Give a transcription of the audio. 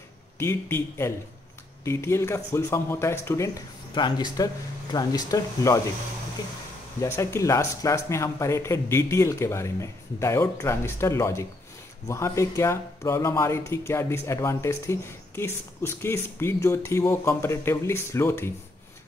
TTL। TTL का full form होता है student transistor transistor logic. Okay, जैसा कि लास्ट क्लास में हम पढ़े थे DTL के बारे में, diode transistor logic. वहाँ पे क्या प्रॉब्लम आ रही थी, क्या डिसएडवांटेज थी कि उसकी स्पीड जो थी वो कंपैरेटिवली स्लो थी।